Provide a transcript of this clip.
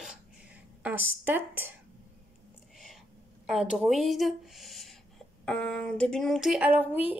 Un stat, un droïde, un début de montée. Alors oui,